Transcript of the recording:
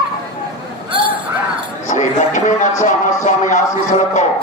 శ్రీ లక్ష్మీ నరసింహస్వామి ఆశీస్సులతో.